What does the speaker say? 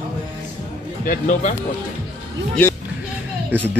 That no backwash. Yeah. It's a